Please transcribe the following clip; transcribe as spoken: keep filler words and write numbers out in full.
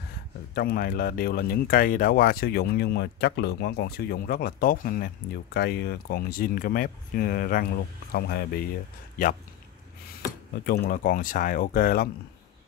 Trong này là đều là những cây đã qua sử dụng nhưng mà chất lượng vẫn còn sử dụng rất là tốt anh em. Nhiều cây còn zin cái mép răng luôn, không hề bị dập. Nói chung là còn xài ok lắm.